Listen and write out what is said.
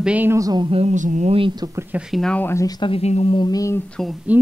Nos honramos muito, porque afinal a gente está vivendo um momento.